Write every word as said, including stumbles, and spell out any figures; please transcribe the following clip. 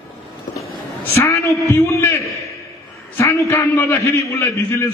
सानो पिउनले सानो काम गर्दाखेरि उसलाई भिजिलेन्स।